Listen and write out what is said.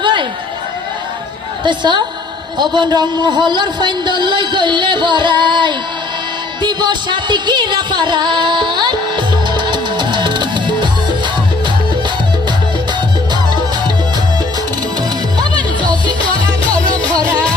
ভাই? তো অ বইন, রং মহলর ফুয়াইন্দর লই গইল্লে বড়াই, দিবো সাতগিরা ফারাই। অ বইন, যদি তোঁয়ারা গরো বড়াই,